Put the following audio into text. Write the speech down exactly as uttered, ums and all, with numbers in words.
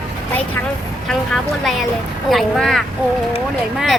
ไปทั้งทั้งฮาร์เบอร์แลนด์เลยใหญ่มาก โอ้เหนื่อยมาก